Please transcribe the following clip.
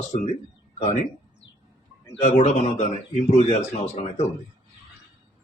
వస్తుంది, కానీ ఇంకా కూడా మనం దాన్ని ఇంప్రూవ్ చేయాల్సిన అవసరం అయితే ఉంది.